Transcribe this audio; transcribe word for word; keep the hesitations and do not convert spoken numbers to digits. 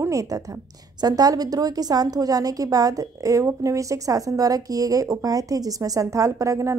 नेता था। संथाल विद्रोह के शांत हो जाने के बाद औपनिवेशिक शासन द्वारा किए गए उपाय थे, जिसमें संथाल परगना।